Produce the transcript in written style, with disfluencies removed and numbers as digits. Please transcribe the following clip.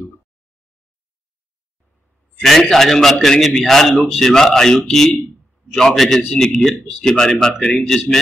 Friends, आज हम बात करेंगे बिहार लोक सेवा आयोग की जॉब वैकेंसी निकली है उसके बारे में बात करेंगे, जिसमें।